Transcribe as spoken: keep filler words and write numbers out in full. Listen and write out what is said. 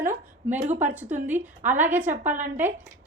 మెరుగుపరుచుతుంది. అలాగే చెప్పాలంటే.